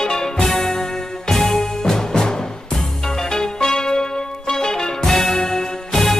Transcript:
(no speech)